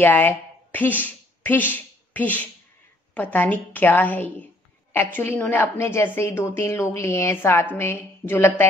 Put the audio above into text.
है fish fish fish, पता नहीं क्या है ये। एक्चुअली इन्होंने अपने जैसे ही 2-3 लोग लिए हैं साथ में, जो लगता है।